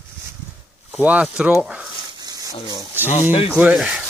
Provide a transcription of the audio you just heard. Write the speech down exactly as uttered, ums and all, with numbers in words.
quattro, cinque.